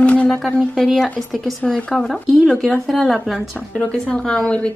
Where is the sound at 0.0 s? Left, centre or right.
Left.